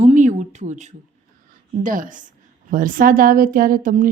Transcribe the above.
ઝૂમી ઉઠું છું. 10. વરસાદ આવે ત્યારે તમને.